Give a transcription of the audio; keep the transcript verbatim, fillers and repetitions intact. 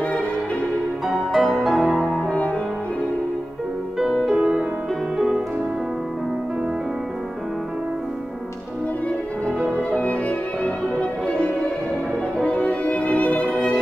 (no speech)